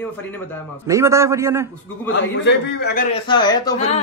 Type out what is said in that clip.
फरी ने बताया। नहीं बताया फरिया ने? उसको बताएगी। मुझे भी अगर ऐसा है तो फिर।